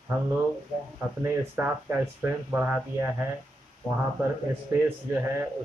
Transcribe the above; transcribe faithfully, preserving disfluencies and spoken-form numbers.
हम लोग अपने स्टाफ का स्ट्रेंथ बढ़ा दिया है। वहाँ पर स्पेस जो है।